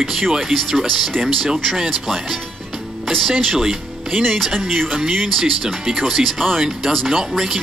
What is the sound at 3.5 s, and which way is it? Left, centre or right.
Speech, centre.